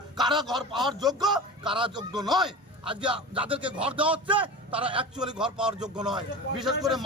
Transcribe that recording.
কারা ঘর পাওয়ার যোগ্য, কারা যোগ্য নয়। আজকে যাদেরকে ঘর দেওয়া হচ্ছে তারা অ্যাকচুয়ালি ঘর পাওয়ার যোগ্য নয়। বিশেষ করে।